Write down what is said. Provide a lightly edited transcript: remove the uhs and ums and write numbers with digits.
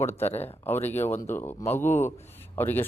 ಕೊಡ್ತಾರೆ. ಅವರಿಗೆ ಒಂದು ಮಗು ಅವರಿಗೆ.